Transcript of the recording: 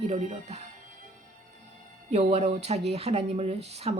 이르리로다. 여호와로 자기 하나님을 삼.